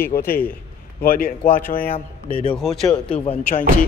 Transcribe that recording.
Có thể gọi điện qua cho em để được hỗ trợ tư vấn cho anh chị.